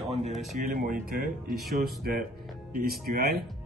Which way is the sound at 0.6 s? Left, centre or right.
Right.